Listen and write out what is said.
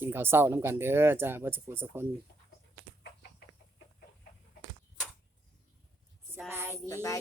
กินข้าวเช้านำกันเด้อจ้าเบิดสุผู้สุคน สบายดี สบาย